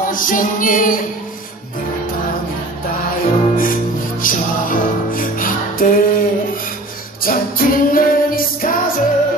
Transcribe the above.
Може, ні, не пам'ятаю нічого, а ти, та ти мені скажеш.